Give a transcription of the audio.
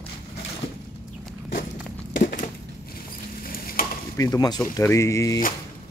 Pintu masuk dari